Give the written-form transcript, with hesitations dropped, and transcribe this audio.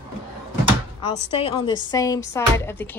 I'll stay on the same side of the